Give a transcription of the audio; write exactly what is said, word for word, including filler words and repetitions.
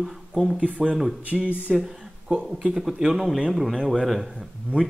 Como que foi a notícia? O que que eu não lembro, né? Eu era muito